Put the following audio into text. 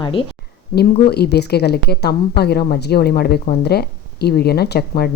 ಮಾಡಿ. ನಿಮಗೂ ಈ ಬೇಸಿಗೆಗಾಲಕ್ಕೆ ತಂಪಾಗಿರೋ ಮಜ್ಜಿಗೆ ಹುಳಿ ಮಾಡಬೇಕು ಅಂದರೆ ಈ ವಿಡಿಯೋನ ಚೆಕ್ ಮಾಡಿ.